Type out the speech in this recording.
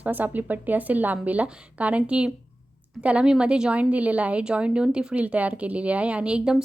आसपास आपली पट्टी असेल लांबीला, कारण की त्याला मी मध्ये जॉईंट दिलेला आहे. जॉईंट देऊन ती फ्रिल तयार केलेली आहे आणि एकदम.